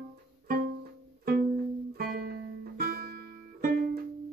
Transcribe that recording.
(no speech)